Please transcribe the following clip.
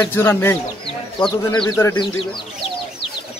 এক জোড়া নেই, কতদিনের ভিতরে ডিম দিবে?